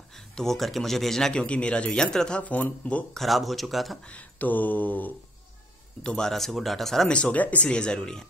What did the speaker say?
तो वो करके मुझे भेजना, क्योंकि मेरा जो यंत्र था फ़ोन वो ख़राब हो चुका था, तो दोबारा से वो डाटा सारा मिस हो गया, इसलिए ज़रूरी है।